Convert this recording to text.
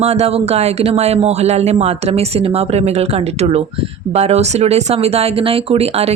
നിർമ്മാതാവും ഗായകനുമായ മോഹൻലാലിനെ മാത്രമേ സിനിമാ പ്രേമികൾ കണ്ടിട്ടുള്ളൂ. ബറോസിലൂടെ സംവിധായകനായി കൂടി.